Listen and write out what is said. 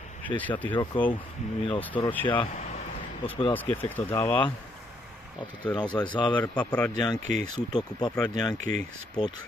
60. rokov minulého storočia. Hospodársky efekt to dáva. A toto je naozaj záver Papradnianky, sútoku Papradnianky spod